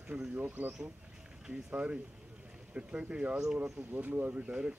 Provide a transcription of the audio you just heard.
యువకులకు ఈసారి ఎట్లయితే యాదవులకు గొర్రెలు అవి డైరెక్ట్.